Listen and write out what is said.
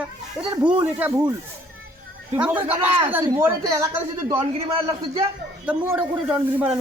এটা ভুল, এটা ভুল। তুই মোর এটা এলাকার সাথে ডনগিরি মারা লাগছে যে। তা মুই ওটা করে ডনগিরি মারা।